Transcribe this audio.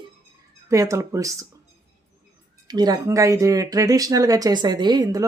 పీతల పులుసు. ఈ రకంగా ఇది ట్రెడిషనల్గా చేసేది. ఇందులో.